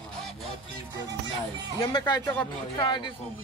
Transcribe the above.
Man, I think them nice. You make I talk up, call this.